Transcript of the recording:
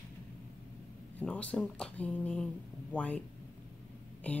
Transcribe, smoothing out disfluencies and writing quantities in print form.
An awesome cleaning wipe. And